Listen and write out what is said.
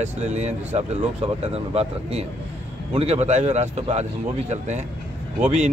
फैसले लिए हैं, जिस हिसाब से लोकसभा के अंदर में बात रखी है, उनके बताए हुए रास्तों पर आज हम वो भी चलते हैं। वो भी।